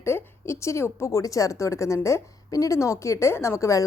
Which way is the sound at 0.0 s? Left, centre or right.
Left.